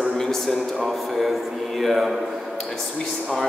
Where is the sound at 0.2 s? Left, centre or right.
Centre.